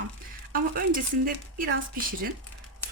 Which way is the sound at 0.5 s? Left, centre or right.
Right.